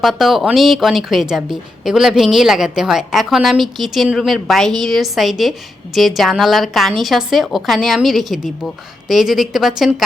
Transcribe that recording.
পাতাও অনেক অনেক হয়ে যাবে, এগুলো ভেঙেই লাগাতে হয়। এখন আমি কিচেন রুমের বাইরের সাইডে যে জানালার কানিশ আছে ওখানে আমি রেখে দিব। তো এই যে দেখতে পাচ্ছেন।